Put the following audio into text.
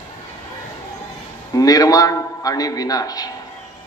निर्माण आणि विनाश.